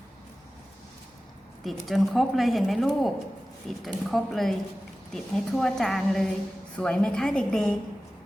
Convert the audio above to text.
ติดจนครบเลยเห็นไหมลูก ติดจนครบเลย ติดให้ทั่วจานเลย สวยไหมคะเด็กๆ